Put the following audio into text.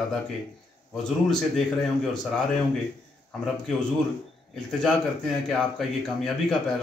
के वो ज़रूर इसे देख रहे होंगे और सराह रहे होंगे। हम रब के हुज़ूर इल्तिजा करते हैं कि आपका ये कामयाबी का पैगाम।